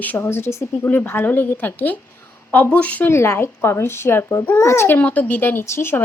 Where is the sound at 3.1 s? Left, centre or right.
Left.